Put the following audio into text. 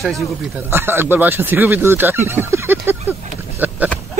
इसी को पीता था। अकबर बादशाह इसी को पीते थे चाय।